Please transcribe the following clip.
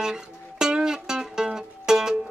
(no speech)